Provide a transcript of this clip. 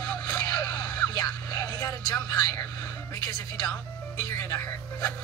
Yeah, you gotta jump higher, because if you don't, you're gonna hurt.